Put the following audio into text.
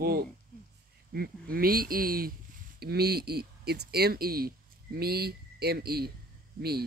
Well, me, E, me, E. It's M-E, me, M-E, me.